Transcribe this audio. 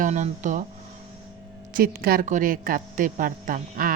অনন্ত চিৎকার করে কাঁদতে পারতাম।